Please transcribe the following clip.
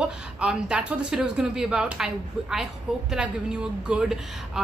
That's what this video is going to be about. I hope that I've given you a good